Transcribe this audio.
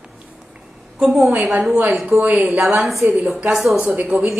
¿Cómo evalúa el COE el avance de los casos de COVID?